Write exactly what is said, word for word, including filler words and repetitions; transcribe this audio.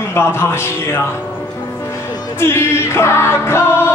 嘛拍戏啊！猪跤。